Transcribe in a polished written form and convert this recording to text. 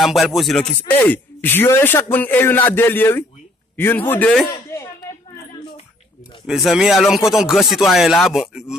M pral poze l yon kesyon. Ey, ji yo e chak moun e youn a de li ye wi. Youn pou de. Mezanmi, alò m kontan yon gran sitwayen la, bon.